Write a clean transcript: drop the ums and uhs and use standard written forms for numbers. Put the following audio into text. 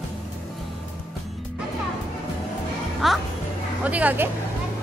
어? 어디 가게?